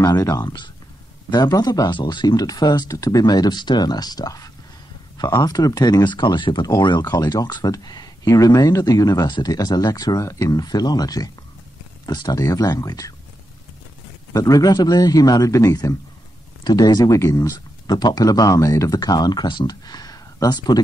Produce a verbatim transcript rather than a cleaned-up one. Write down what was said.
Married aunts. Their brother Basil seemed at first to be made of sterner stuff, for after obtaining a scholarship at Oriel College, Oxford, he remained at the university as a lecturer in philology, the study of language. But regrettably he married beneath him, to Daisy Wiggins, the popular barmaid of the Cow and Crescent, thus putting